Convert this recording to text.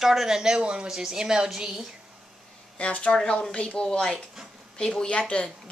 Started a new one, which is MLG. And I've started holding people, like, people you have to.